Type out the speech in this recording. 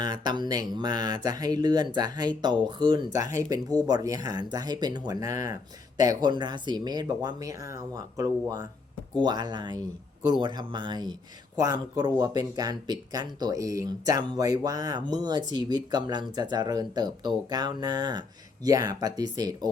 ตำแหน่งมาจะให้เลื่อนจะให้โตขึ้น จะให้เป็นผู้บริหารจะให้เป็นหัวหน้า แต่คนราศีเมษบอกว่าไม่เอาอ่ะกลัว กลัวอะไร กลัวทำไม ความกลัวเป็นการปิดกั้นตัวเองจำไว้ว่าเมื่อชีวิตกำลังจะเจริญเติบโตก้าวหน้า อย่าปฏิเสธโอ